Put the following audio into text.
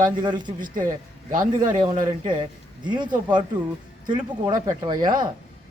గాంధీ గారికి చూపిస్తే గాంధీ గారు ఏమన్నారంటే, దీనితో పాటు తెలుపు కూడా పెట్టవయ్యా.